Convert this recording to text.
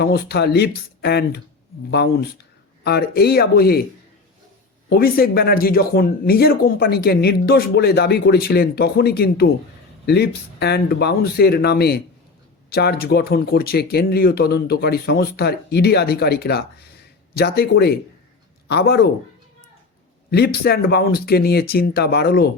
সংস্থা lips and bounds. আর এই আবহে অভিষেক ব্যানার্জি যখন নিজের কোম্পানিকে নির্দোষ বলে দাবি করেছিলেন, তখনই কিন্তু লিপস অ্যান্ড বাউন্ডসের নামে চার্জ গঠন করছে কেন্দ্রীয় তদন্তকারী সংস্থার ইডি আধিকারিকরা, যাতে করে আবারও লিপস অ্যান্ড বাউন্ডসকে নিয়ে চিন্তা বাড়লো।